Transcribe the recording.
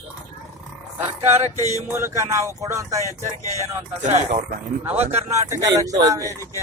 ಸರ್ಕಾರಕ್ಕೆ ಈ ಮೂಲಕ ನಾವು ಕೊಡುವಂತ ಎಚ್ಚರಿಕೆ ಏನು ಅಂತಂದ್ರೆ, ನವಕರ್ನಾಟಕ ರಕ್ಷಣಾ ವೇದಿಕೆ.